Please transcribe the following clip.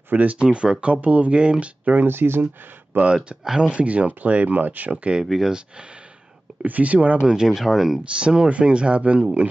for this team for a couple of games during the season, but I don't think he's going to play much, okay, because if you see what happened to James Harden, similar things happened in